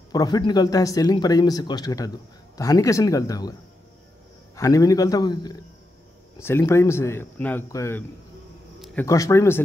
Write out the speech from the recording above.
Profit निकलता है selling price में से कॉस्ट घटा दो, तो हानि कैसे निकलता होगा? हानि भी निकलता होगा सेलिंग प्राइस में से अपना कॉस्ट प्राइस में से।